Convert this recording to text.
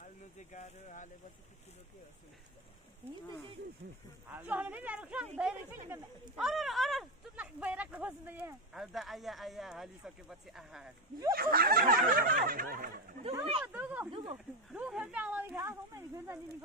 हाल्नु चाहिँ गाह्रो, हालेपछि के ठुलो के होस्। हाल्दा आया आया, हालिसकेपछि आहा। दुगो, दुगो, दुगो। दुगो।